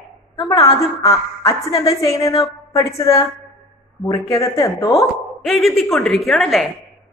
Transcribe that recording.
നമ്മൾ ആദ്യം അച്ഛൻ എന്താ ചെയ്യുന്നതെന്ന് പഠിച്ചത്? മുറിക്കകത്ത് എന്തോ എഴുതിക്കൊണ്ടിരിക്കുകയാണല്ലേ?